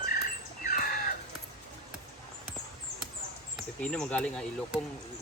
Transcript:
Pipino magaling nga ilokong.